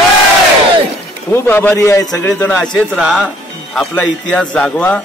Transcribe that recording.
खूप आभारी आहे. सगळेजण असेच राहा, आपला इतिहास जागवा.